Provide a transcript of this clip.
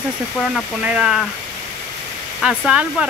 Se fueron a poner a salvo, a